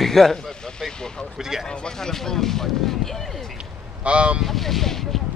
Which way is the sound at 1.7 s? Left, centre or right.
Centre.